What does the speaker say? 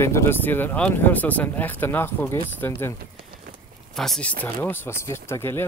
Wenn du das dir dann anhörst, als ein echter Nachfolger ist, dann was ist da los? Was wird da gelehrt?